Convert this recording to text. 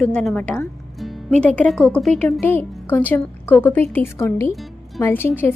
ఉందన్నమాట. మీ దగ్గర కోకోపీట్ ఉంటే కొంచెం కోకోపీట్ తీసుకోండి. మల్చింగ్.